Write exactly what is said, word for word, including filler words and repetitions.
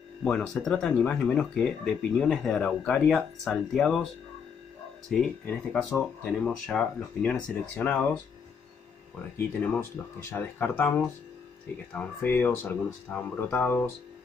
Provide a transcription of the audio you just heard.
Bueno, se trata ni más ni menos que de piñones de araucaria salteados, ¿sí? En este caso tenemos ya los piñones seleccionados. Por aquí tenemos los que ya descartamos, ¿sí? Que estaban feos, algunos estaban brotados.